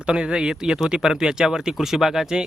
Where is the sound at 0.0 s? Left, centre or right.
Right; by 2.2 s centre.